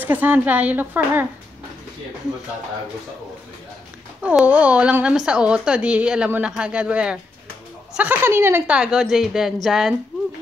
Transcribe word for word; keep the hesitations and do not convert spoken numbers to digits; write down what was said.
Cassandra, you look for her. Siyempre magtatago sa auto yan. Oo, lang naman sa auto. Di alam mo na kagad where. Saan ka kanina nagtago, Jaden? Diyan?